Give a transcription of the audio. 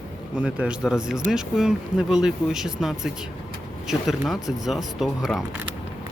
Вони теж зараз зі знижкою невеликою, 16,14 за 100 грам.